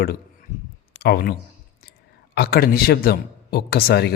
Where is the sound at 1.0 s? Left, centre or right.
Left.